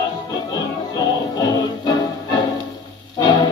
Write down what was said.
Das tut uns so wohl.